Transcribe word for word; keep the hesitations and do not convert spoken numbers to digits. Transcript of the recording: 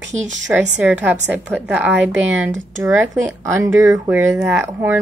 Peach Triceratops, I put the eye band directly under where that horn